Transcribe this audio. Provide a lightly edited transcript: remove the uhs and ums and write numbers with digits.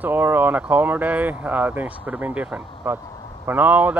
Or on a calmer day, things could have been different. But for now,